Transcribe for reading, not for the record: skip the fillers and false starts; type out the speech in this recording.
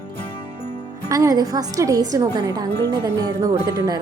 അങ്ങനെ first taste നോക്കാനായിട്ട് അങ്കിളിനെ തന്നെയായിരുന്നു കൊടുത്തിട്ടുണ്ടായിരുന്നത്.